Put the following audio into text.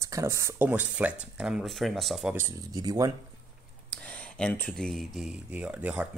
Kind of almost flat. And I'm referring myself obviously to the DB1 and to the Hartmann.